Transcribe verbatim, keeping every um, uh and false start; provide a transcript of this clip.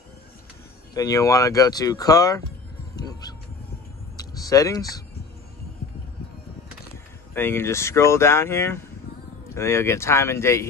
Then you'll wanna go to car, oops, settings. Then you can just scroll down here, and then you'll get time and date.